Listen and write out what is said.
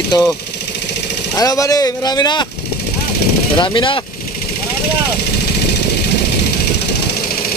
Ito. Ano ba di? Marami na? Marami na? Marami na.